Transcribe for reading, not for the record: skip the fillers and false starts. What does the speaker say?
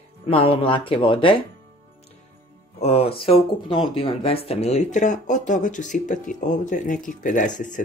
Malo mlake vode. Sve ukupno ovdje imam 200 ml, od toga ću sipati ovdje nekih 50-70.